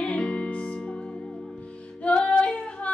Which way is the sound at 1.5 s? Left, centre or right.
Left.